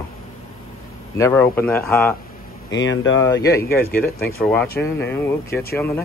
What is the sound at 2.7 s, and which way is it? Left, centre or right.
Speech, left.